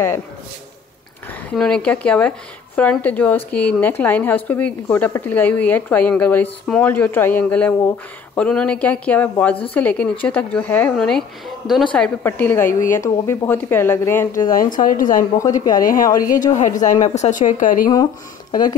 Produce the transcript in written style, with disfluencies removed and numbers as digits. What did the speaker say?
है। इन्होंने क्या किया हुआ है, फ्रंट जो उसकी नेक लाइन है उस पर भी गोटा पट्टी लगाई हुई है, ट्राई एंगल वाली, स्मॉल जो ट्राई एंगल है वो। और उन्होंने क्या किया हुआ है, बाजू से लेके नीचे तक जो है उन्होंने दोनों साइड पे पट्टी लगाई हुई है, तो वो भी बहुत ही प्यारे लग रहे हैं डिज़ाइन। सारे डिज़ाइन बहुत ही प्यारे हैं। और ये जो है डिज़ाइन मैं आपके साथ शेयर कर रही हूँ, अगर।